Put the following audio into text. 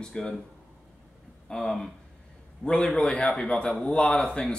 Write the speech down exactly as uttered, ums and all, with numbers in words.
Good. Um, really, really happy about that. A lot of things.